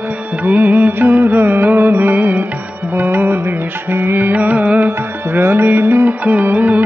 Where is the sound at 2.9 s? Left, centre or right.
Right.